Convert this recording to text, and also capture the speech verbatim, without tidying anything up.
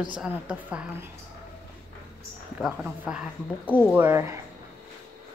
Sa ano to, faham. Gawa ko ng faham. Bukur.